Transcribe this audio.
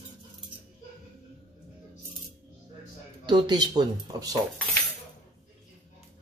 2 teaspoons of salt.